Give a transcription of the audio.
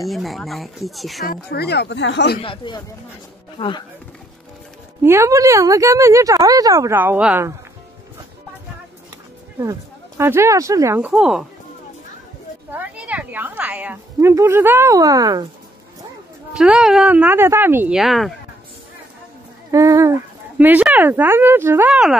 爷奶奶一起生活。腿脚不太好。啊，你要不领了，根本就找也找不着啊。嗯，啊，这样是粮库。咋捏点粮来呀？你不知道啊，知道了，拿点大米呀。嗯，没事，咱都知道了。